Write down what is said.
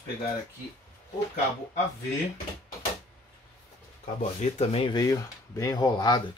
Pegar aqui o cabo AV. O cabo AV também veio bem enrolado.